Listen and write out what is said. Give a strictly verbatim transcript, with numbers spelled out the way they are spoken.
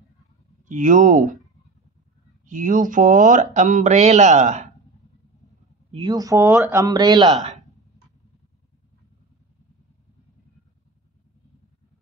U. U for umbrella. U for umbrella.